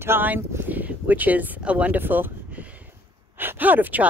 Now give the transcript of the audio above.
Time, which is a wonderful part of childhood.